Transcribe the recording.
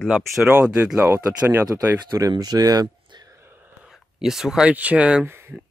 Dla przyrody, dla otoczenia tutaj, w którym żyję. Jest, słuchajcie,